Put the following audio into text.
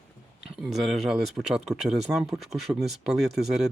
Заряджали спочатку через лампочку, щоб не спалити заряд.